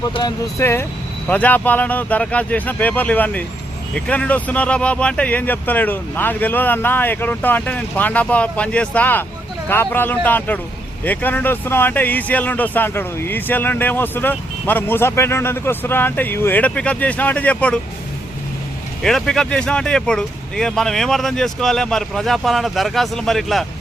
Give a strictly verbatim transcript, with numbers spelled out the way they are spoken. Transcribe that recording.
పోతున్నాయని చూస్తే ప్రజాపాలన దరఖాస్తు చేసిన పేపర్లు ఇవన్నీ. ఎక్కడి నుండి వస్తున్నారా బాబు అంటే ఏం చెప్తలేడు. నాకు తెలియదు అన్నా, ఎక్కడ ఉంటావు అంటే నేను పాండాపా పని చేస్తా, కాపురాలు ఉంటా అంటాడు. ఎక్కడి నుండి వస్తున్నావు అంటే ఈసీఎల్ నుండి వస్తా అంటాడు. ఈసీఎల్ నుండి ఏమొస్తున్నాడు మరి? మూసాపేట నుండి ఎందుకు వస్తున్నా అంటే ఇవి ఏడ పికప్ చేసినావు అంటే చెప్పాడు, ఏడ పికప్ చేసినావు అంటే చెప్పాడు. ఇక మనం ఏం అర్థం చేసుకోవాలి మరి? ప్రజాపాలన దరఖాస్తులు మరి ఇట్లా.